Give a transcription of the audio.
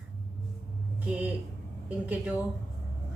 कि इनके जो।